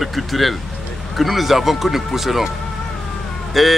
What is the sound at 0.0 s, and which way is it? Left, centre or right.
Speech, centre.